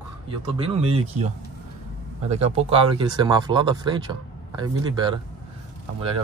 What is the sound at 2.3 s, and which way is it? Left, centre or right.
Speech, centre.